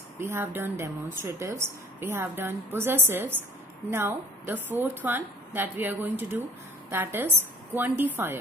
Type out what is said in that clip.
We have done demonstratives, we have done possessives. Now the fourth one that we are going to do, that is quantifiers.